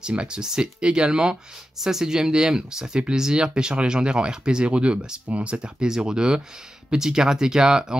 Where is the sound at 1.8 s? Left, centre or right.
Centre.